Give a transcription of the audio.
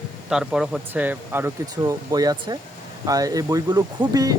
তারপর হচ্ছে আরও কিছু বই আছে। আর এই বইগুলো খুবই